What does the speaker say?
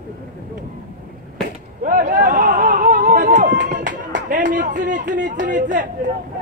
3つ3つ3つ3つ。